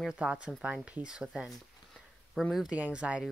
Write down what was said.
Your thoughts and find peace within. Remove the anxiety.